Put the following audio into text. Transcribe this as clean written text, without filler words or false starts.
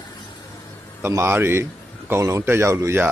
သမားတွေအကုန်လုံးတက်ရောက်လို့ရ။